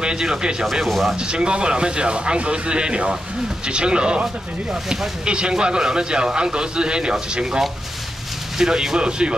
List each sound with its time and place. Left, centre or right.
0.0 s speech: centre
0.8 s speech: centre
1.1 s speech: right